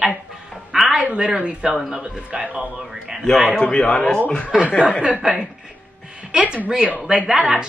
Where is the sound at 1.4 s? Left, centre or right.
Right.